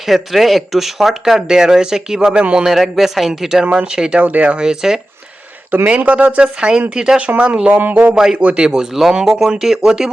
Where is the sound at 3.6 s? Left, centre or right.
Right.